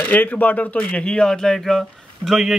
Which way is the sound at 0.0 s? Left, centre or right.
Left.